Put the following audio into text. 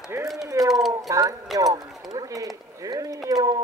12秒34、鈴木12秒。